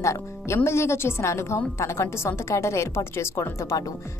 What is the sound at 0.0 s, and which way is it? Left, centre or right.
A woman's voice, left.